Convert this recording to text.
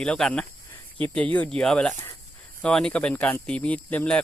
แล้วกันนะ คลิปจะยืดเยื้อไปละ ก็นี่ก็เป็นการตีมีดเล่มแรก